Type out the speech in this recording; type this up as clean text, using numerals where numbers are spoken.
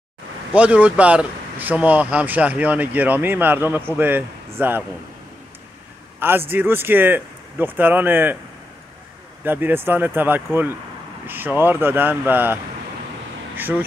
با درود بر شما همشهریان گرامی، مردم خوب زرغون. از دیروز که دختران دبیرستان توکل شعار دادن و شروع.